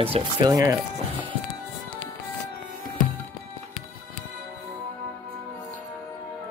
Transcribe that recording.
And start filling her up.